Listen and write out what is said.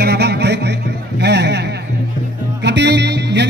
ᱵᱟᱝ ᱛᱮ? ᱦᱮᱸ᱾ ᱠᱟᱹᱴᱤᱡ ᱧᱮᱞ